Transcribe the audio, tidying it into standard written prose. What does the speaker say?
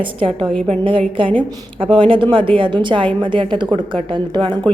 ടേസ്റ്റാട്ടോ ഈ ബണ്ണ് കഴിക്കാൻ. അപ്പോൾ അവനത് മതി, അതും ചായയും മതിയായിട്ട് അത് കൊടുക്കാം കേട്ടോ. എന്നിട്ട് വേണം.